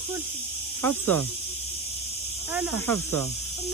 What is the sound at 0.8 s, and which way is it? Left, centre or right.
Speech, centre.